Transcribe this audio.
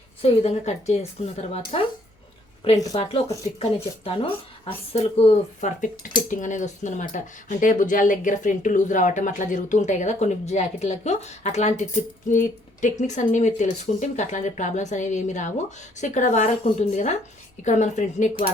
So ఈ విధంగా cut చేసుకున్న తర్వాత ఫ్రంట్ పార్ట్లో ఒక ట్రిక్ అనేది చెప్తాను. అస్సలు పర్ఫెక్ట్ ఫిట్టింగ్ అనేది వస్తుందన్నమాట. అంటే భుజాల దగ్గర ఫ్రంట్ లూజ్ రావటం అట్లా జరుగుతూ ఉంటాయి కదా కొన్ని జాకెట్లకు. అట్లాంటి టెక్నిక్స్ అన్నీ మీరు తెలుసుకుంటే మీకు అట్లాంటి ప్రాబ్లమ్స్ అనేవి ఏమి రావు. సో ఇక్కడ వారకు ఉంటుంది కదా, ఇక్కడ మన ఫ్రంట్ నెక్.